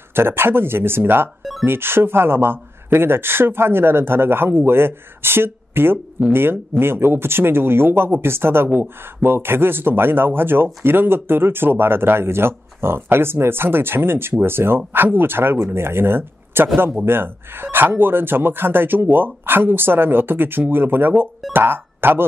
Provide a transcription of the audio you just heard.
자, 이제 8번이 재밌습니다. 你吃饭了吗? 그러니까 이제 吃饭이라는 단어가 한국어에 시읒, 비읍, 니은, 미음 요거 붙이면 이제 우리 욕하고 비슷하다고 뭐 개그에서도 많이 나오고 하죠. 이런 것들을 주로 말하더라 이거죠. 알겠습니다. 상당히 재밌는 친구였어요. 한국을 잘 알고 있는 애야 얘는. 자, 그 다음 보면 韩国人怎么看待中国? 한국 사람이 어떻게 중국인을 보냐고? 답은.